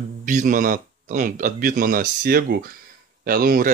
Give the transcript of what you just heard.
Битмана, ну, от Битмана Сегу, я думаю, вряд